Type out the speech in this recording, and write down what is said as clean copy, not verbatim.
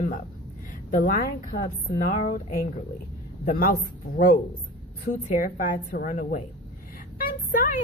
Up. The lion cub snarled angrily. The mouse froze, too terrified to run away. I'm sorry,